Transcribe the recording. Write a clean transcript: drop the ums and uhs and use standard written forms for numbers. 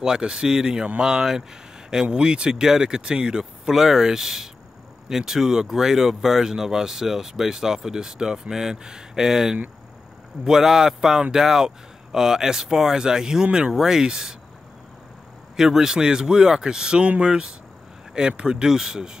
Like a seed in your mind, and we together continue to flourish into a greater version of ourselves based off of this stuff, man. And what I found out as far as a human race here recently is we are consumers and producers.